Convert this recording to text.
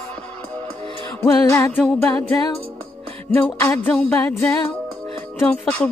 Well, I don't bow down. No, I don't bow down. Don't fuck around.